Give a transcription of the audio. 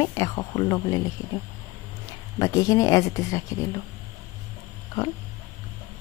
116 বুলি লিখি দিওঁ। বাকীখিনি as it is ৰাখি দিলোঁ। হ'ল।